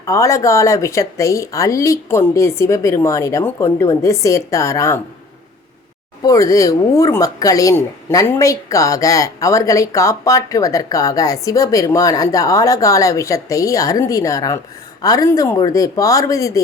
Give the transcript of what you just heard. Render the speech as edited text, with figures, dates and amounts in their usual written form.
ஆலகால விஷத்தை அள்ளி கொண்டு சிவபெருமானிடம் கொண்டு வந்து சேர்த்தாராம். அப்பொழுது ஊர் மக்களின் நன்மைக்காக அவர்களை காப்பாற்றுவதற்காக சிவபெருமான் அந்த ஆலகால விஷத்தை அருந்தினாராம். அருந்தும் பொழுது பார்வதி.